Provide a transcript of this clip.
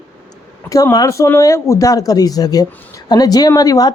કે માણસોનો એ ઉદ્ધાર કરી શકે. અને જે મારી વાત.